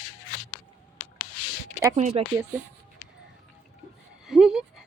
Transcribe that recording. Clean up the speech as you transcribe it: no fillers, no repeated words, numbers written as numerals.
1 minute বাকি আছে।